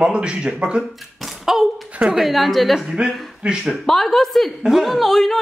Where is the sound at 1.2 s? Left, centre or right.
Centre.